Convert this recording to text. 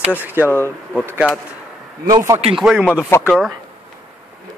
Ses chtěl potkat? No fucking way, you motherfucker.